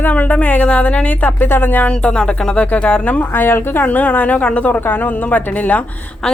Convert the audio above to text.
നമ്മളുടെ മേഘനാഥനാണ് ഈ തപ്പി തടഞ്ഞാണ് കേട്ടോ നടക്കണതൊക്കെ. കാരണം അയാൾക്ക് കണ്ണ് കാണാനോ കണ്ണ് തുറക്കാനോ ഒന്നും പറ്റണില്ല.